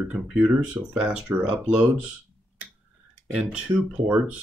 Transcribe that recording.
Computer, so faster uploads, and two ports.